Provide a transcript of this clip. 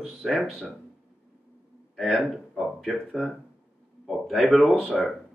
Samson, and of Jephtha, of David also.